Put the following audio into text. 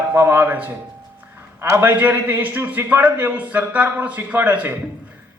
આપવામાં આવે છે. આ ભાઈ જે રીતે ઇન્સ્ટિટ્યૂટ શીખવાડે ને એવું સરકાર પણ શીખવાડે છે.